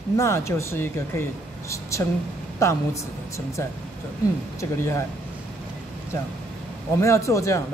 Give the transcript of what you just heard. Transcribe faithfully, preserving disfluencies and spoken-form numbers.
那就是一个可以称大拇指的称赞，就嗯，这个厉害。这样，我们要做这样。